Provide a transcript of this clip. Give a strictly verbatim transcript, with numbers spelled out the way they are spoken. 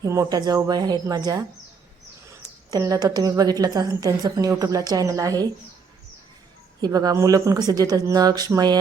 ही मोठ्या जाऊबाई आहेत माझ्या. त्यांना तर तुम्ही बघितलंच असेल, त्यांचं पण यूट्यूबला चॅनल आहे. हे बघा, मुलं पण कसं देतात, नक्ष, मयंक.